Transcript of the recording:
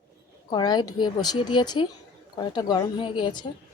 কড়াই ধুয়ে বসিয়ে দিয়েছি, কড়াইটা গরম হয়ে গিয়েছে।